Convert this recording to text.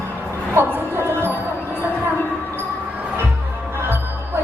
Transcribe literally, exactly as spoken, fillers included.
ผมฉันอยากจะขอฟังอีกสักครั้ง ว่า